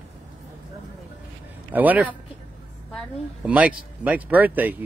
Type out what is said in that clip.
I wonder if Pardon? Mike's birthday.